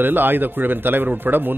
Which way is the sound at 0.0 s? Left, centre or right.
Right.